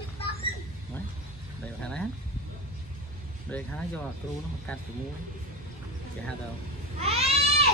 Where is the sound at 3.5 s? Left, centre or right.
Centre.